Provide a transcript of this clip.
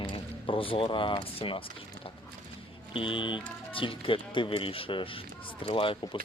прозора стіна, скажімо так. І тільки ти вирішуєш, стріла, яку